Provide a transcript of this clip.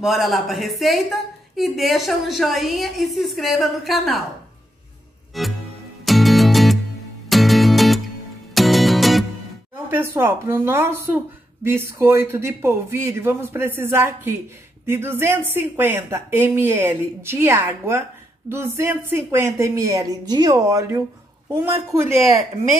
Bora lá para a receita e deixa um joinha e se inscreva no canal. Então, pessoal, para o nosso biscoito de polvilho, vamos precisar aqui de 250 ml de água, 250 ml de óleo, uma colher,